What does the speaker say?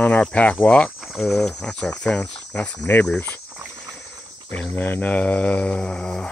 On our pack walk, that's our fence. That's the neighbors. And then,